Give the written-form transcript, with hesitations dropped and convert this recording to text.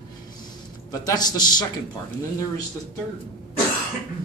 But that's the second part. And then there is the third one.